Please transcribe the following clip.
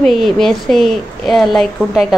వేసే లైక్ ఉంటాయి కదా.